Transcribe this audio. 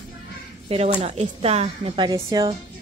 Pero bueno, esta me pareció.